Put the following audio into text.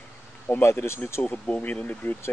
Omdat er dus niet zoveel bomen hier in de buurt zijn.